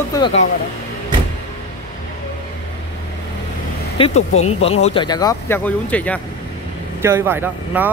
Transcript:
Tới bà con rồi đó. Tiếp tục vẫn hỗ trợ trả góp cho cô chú anh chị nha. Chơi vậy đó, nó.